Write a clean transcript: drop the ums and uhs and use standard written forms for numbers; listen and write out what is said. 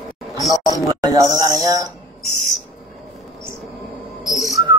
Ăn 10 giờ tôi ăn đấy nhá.